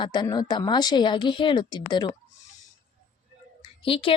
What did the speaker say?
ಮಾತನ್ನು ತಮಾಷೆಯಾಗಿ ಹೇಳುತ್ತಿದ್ದರು. ಈ.